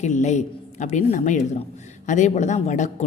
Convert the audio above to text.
கிள்ளை அப்படின்னு நம்ம எழுதுகிறோம். அதே போல் தான் வடக்குன்.